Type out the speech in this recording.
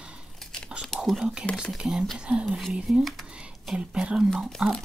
Os juro que desde que he empezado el vídeo, el perro no ha